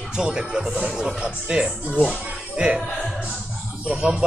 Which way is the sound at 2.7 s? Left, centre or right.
Centre.